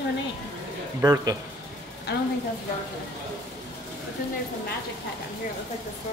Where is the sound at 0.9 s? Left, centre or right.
Centre.